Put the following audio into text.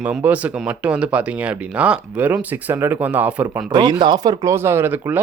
மெம்பர்ஸுக்கு மட்டும் வந்து பார்த்தீங்க அப்படின்னா வெறும் 600க்கு வந்து ஆஃபர் பண்ணுறோம். இந்த ஆஃபர் க்ளோஸ் ஆகிறதுக்குள்ள.